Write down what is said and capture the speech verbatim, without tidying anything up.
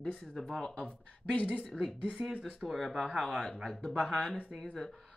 This is the vault of bitch. This like this is the story about how I like the behind the scenes of.